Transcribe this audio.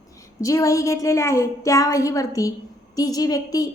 जी वही घेतलेली आहे त्या वहीवरती ती जी व्यक्ती.